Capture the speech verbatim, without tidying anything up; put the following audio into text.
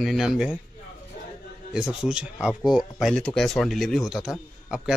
निन्यानवे है। ये सब शूज आपको पहले तो cash on delivery होता था, अब कैश।